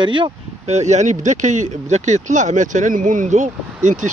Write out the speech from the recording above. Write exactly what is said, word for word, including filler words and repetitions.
يعني بدا كي بدا كيطلع مثلا منذ انتشار.